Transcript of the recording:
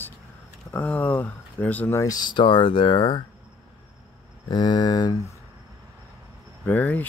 Oh, there's a nice star there. And very